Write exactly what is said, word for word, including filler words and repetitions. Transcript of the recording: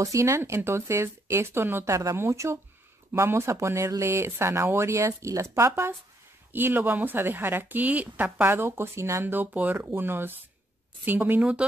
Cocinan, entonces esto no tarda mucho. Vamos a ponerle zanahorias y las papas y lo vamos a dejar aquí tapado cocinando por unos cinco minutos.